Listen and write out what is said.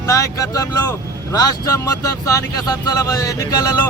నాయకత్వంలో రాష్ట్రం మొత్తం స్థానిక సంస్థల ఎన్నికలలో.